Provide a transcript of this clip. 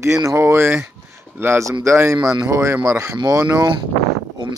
ܗܘܐ، لازم دائما ܗܘܐ ܡܪܚܡܢܐ.